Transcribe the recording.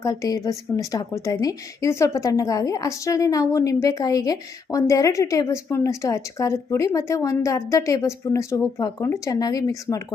Table ಸ್ಪೂನಷ್ಟು ಹಾಕ್ಕೊಳ್ತಾ ಇದ್ದೀನಿ. ಇದು ಸ್ವಲ್ಪ ತಣ್ಣಗಾಗಿ ಅಷ್ಟರಲ್ಲಿ ನಾವು ನಿಂಬೆಕಾಯಿಗೆ ಒಂದೆರಡು ಟೇಬಲ್ ಸ್ಪೂನಷ್ಟು ಅಚ್ಚ ಖಾರದ ಪುಡಿ ಮತ್ತು ಒಂದು ಅರ್ಧ ಟೇಬಲ್ ಸ್ಪೂನಷ್ಟು ಉಪ್ಪು ಹಾಕ್ಕೊಂಡು ಚೆನ್ನಾಗಿ ಮಿಕ್ಸ್ ಮಾಡ್ಕೊಳ್ಳಿ.